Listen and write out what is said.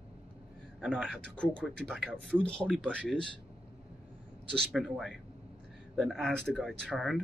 And I had to crawl quickly back out through the holly bushes to sprint away. Then as the guy turned,